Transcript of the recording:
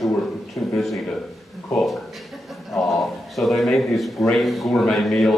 Who were too busy to cook. So they made these great gourmet meals.